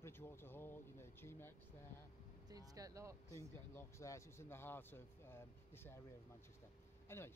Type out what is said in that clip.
Bridgewater Hall, you know, GMEX there. Deansgate Locks. Deansgate Locks there, so it's in the heart of this area of Manchester. Anyway,